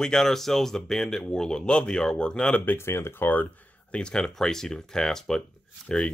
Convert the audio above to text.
We got ourselves the Bandit Warlord. Love the artwork. Not a big fan of the card. I think it's kind of pricey to cast, but there you